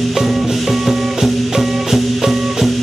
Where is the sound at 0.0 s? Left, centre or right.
Centre.